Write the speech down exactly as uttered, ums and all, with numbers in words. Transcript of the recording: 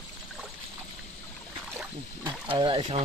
Ay, isang.